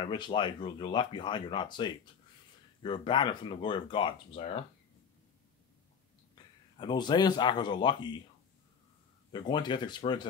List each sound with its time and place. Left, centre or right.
0.0 s speech: centre
6.3 s speech: centre
9.3 s speech: centre